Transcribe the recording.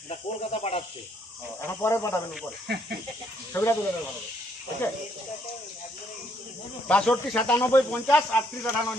এটা কলকাতা পাঠাচ্ছে। এখন পরে পাঠাবেন, উপরে ছবিটা তুলে দেবেন ভালো করে। ওকে, 62 97 50 38 58।